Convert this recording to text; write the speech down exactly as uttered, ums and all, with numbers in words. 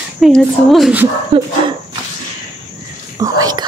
May aso. Oh my God.